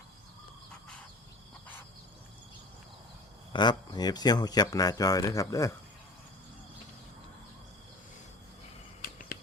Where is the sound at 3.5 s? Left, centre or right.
Centre.